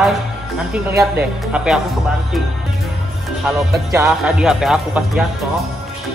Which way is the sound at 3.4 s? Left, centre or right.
Centre.